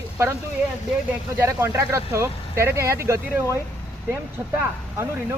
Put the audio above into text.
પરંતુ એ એસબીઆઈ બેંકનો જ્યારે કોન્ટ્રાક્ટ રદ થયો ત્યારે તે અહીંયાથી ગતી રહ્યો હોય, તેમ છતાં આનું.